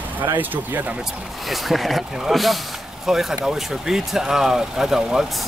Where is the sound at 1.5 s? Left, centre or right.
Centre.